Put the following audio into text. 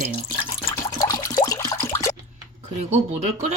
그리고 물을 끓여.